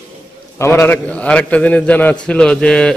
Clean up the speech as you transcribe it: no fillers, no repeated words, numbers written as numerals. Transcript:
আমার আরেকটা জিনিস জানা ছিল যে।